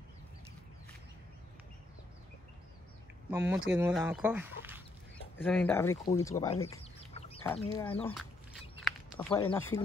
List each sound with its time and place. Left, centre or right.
3.3 s speech: centre
8.1 s a sound: centre
9.1 s speech: centre